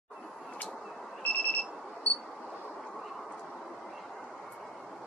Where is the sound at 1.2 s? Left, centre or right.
Left.